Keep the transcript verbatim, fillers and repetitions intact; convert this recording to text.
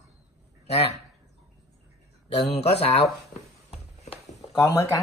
Nè, đừng có xạo. Con mới cắn.